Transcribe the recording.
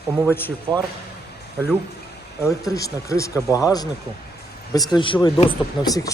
Омивачі фар, люк, електрична кришка багажнику, безключовий доступ на всіх.